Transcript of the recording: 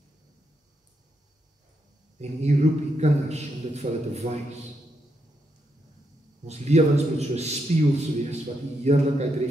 En U roep U kinders om dit vir hulle te wys. Ons lewens moet so spieëls wees wat U heerlikheid.